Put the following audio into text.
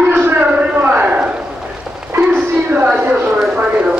Финишная прямая. Персида одерживает победу.